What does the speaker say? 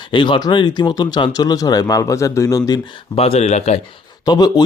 এই ঘটনায় রীতিমতন চাঞ্চল্য ছড়ায় মালবাজার দৈনন্দিন বাজার এলাকায়। তবে ওই